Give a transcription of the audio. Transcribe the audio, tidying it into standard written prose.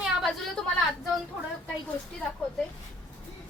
या बाजूला तुम्हाला आत जाऊन थोडं काही गोष्टी दाखवते.